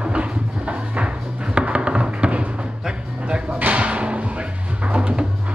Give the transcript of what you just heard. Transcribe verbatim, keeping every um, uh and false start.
Tak. Tak. Tak.